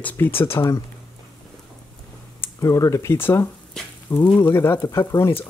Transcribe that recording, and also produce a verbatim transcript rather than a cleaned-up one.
It's pizza time. We ordered a pizza. Ooh, look at that. The pepperoni's